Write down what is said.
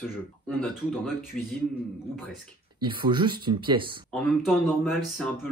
Ce jeu. On a tout dans notre cuisine, ou presque. Il faut juste une pièce. En même temps, normal, c'est un peu